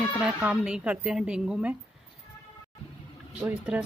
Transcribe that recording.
इतना काम नहीं करते हैं डेंगू में। तो इस तरह।